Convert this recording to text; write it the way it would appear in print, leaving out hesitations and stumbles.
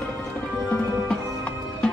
(no speech)